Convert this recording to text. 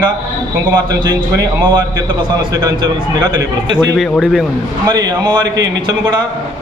కుంకుమార్చన చేయించుకుని అమ్మవారి తీర్థప్రసాదం స్వీకరించవలసిందిగా తెలియపరుస్తుంది. మరి అమ్మవారికి నిత్యం కూడా.